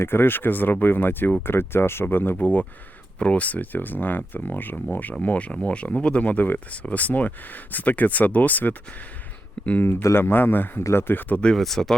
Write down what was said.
Кришки зробив на ті укриття, щоб не було просвітів, знаєте, може, може, може, може. Ну, будемо дивитися весною. Це таки це досвід для мене, для тих, хто дивиться.